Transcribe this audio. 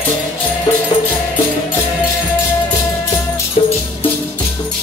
(no speech)